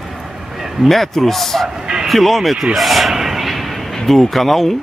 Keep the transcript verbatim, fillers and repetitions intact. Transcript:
Metros, quilômetros do Canal um.